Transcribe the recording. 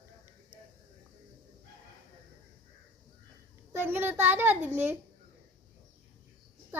എങ്ങനെ താനെ വന്നില്ലേ?